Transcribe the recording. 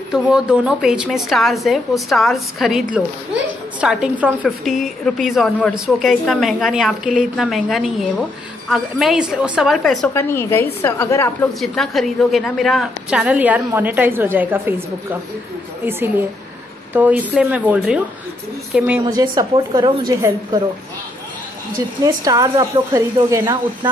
तो वो दोनों पेज में स्टार्स है, वो स्टार्स खरीद लो, starting from 50 rupees onwards. वो क्या इतना महंगा नहीं, आपके लिए इतना महंगा नहीं है वो। मैं इस सवाल पैसों का नहीं है गाइस, अगर आप लोग जितना खरीदोगे ना, मेरा चैनल यार मोनेटाइज हो जाएगा फेसबुक का, इसीलिए तो इसलिए मैं बोल रही हूँ कि मैं मुझे सपोर्ट करो, मुझे हेल्प करो। जितने स्टार्स आप लोग खरीदोगे ना उतना।